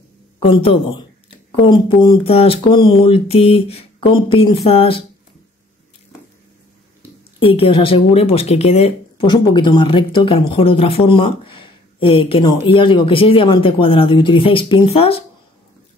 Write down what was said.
Con todo, con puntas, con multi, con pinzas, y que os asegure pues que quede pues un poquito más recto, que a lo mejor de otra forma que no. Y ya os digo que si es diamante cuadrado y utilizáis pinzas,